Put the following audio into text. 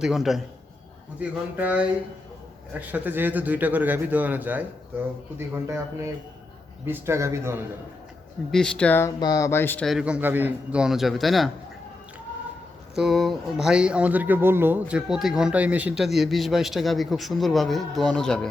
প্রতি ঘন্টায়? প্রতি ঘন্টায় একসাথে যেহেতু দুইটা করে গাভী দোয়ানো যায়, তো প্রতি ঘন্টায় আপনি 20টা গাভী দোয়ানো যাবে। 20টা বা 22টা এরকম গাভী দোয়ানো যাবে, তাই না? তো ভাই আমাদেরকে বলল যে প্রতি ঘন্টায় এই মেশিনটা দিয়ে 20-22টা গাভী খুব সুন্দরভাবে দোয়ানো যাবে।